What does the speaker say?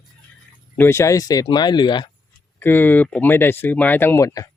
โดยใช้เศษไม้เหลือ คือผมไม่ได้ซื้อไม้ทั้งหมดนะ